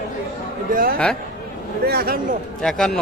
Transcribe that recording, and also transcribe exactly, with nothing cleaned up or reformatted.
হ্যাঁ, একান্ন। একান্ন।